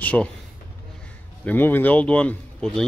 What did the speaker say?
So removing the old one, put the